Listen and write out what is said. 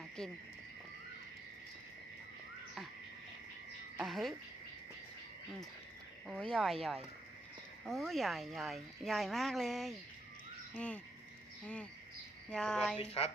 กิน อ่ะ อ่ะฮึ โอ้ยย่อยย่อย โอ้ยย่อยย่อยย่อยมากเลย นี่ นี่ ย่อย สวัสดีครับ